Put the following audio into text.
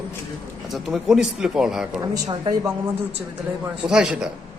আচ্ছা, তুমি কোন স্কুলে পড়ালেখা করো? আমি সরকারি বঙ্গবন্ধু উচ্চ বিদ্যালয়ে পড়াশোনা। কোথায় সেটা?